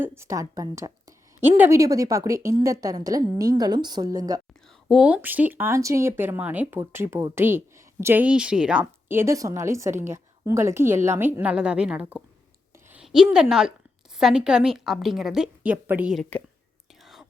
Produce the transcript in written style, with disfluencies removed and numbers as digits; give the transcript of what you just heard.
Start பண்ணுறேன். இந்த video பற்றி பார்க்கக்கூடிய இந்த தருணத்தில் நீங்களும் சொல்லுங்கள், ஓம் ஸ்ரீ ஆஞ்சநேய பெருமானே போற்றி போற்றி, ஜெய் ஸ்ரீராம். எதை சொன்னாலும் சரிங்க, உங்களுக்கு எல்லாமே நல்லதாகவே நடக்கும். இந்த நாள் சனிக்கிழமை அப்படிங்கிறது எப்படி இருக்குது?